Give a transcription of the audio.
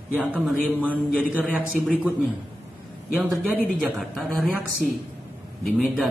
Yang akan menjadikan reaksi berikutnya. Yang terjadi di Jakarta ada reaksi, di Medan.